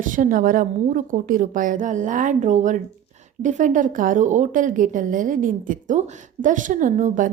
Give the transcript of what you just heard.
ದರ್ಶನ್ ಅವರ 3 ಕೋಟಿ ರೂಪಾಯಿಯ Land Rover Defender car hotel ಗೇಟ್ನಲ್ಲೇ ನಿಂತಿತ್ತು. ದರ್ಶನ್ ಅನ್ನು.